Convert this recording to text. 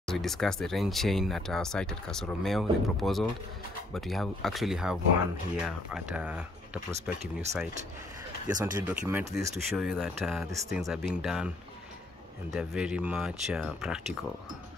We discussed the rain chain at our site at Casoromeo, the proposal, but we actually have one here at a prospective new site. Just wanted to document this to show you that these things are being done and they're very much practical.